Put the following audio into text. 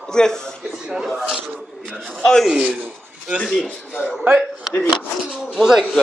お疲れです。はい。はい。モザイク。